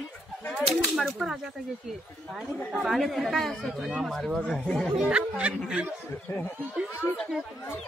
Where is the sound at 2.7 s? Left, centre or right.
Centre.